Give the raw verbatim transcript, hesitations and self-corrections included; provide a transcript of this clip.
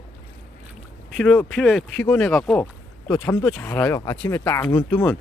피로, 피로에 피곤해 갖고 또 잠도 잘 와요. 아침에 딱 눈 뜨면.